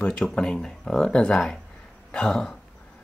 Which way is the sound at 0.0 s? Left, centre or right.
Centre.